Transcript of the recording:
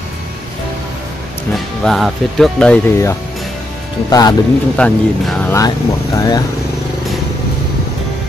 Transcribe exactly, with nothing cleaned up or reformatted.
Và phía trước đây thì chúng ta đứng chúng ta nhìn lại một cái.